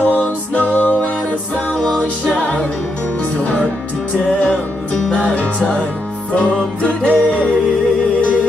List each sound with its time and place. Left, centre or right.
0.0 s music: left
2.0 s music: left
5.1 s music: left